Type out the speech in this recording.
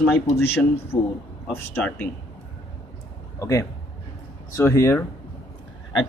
My position 4 of starting. Okay, so here at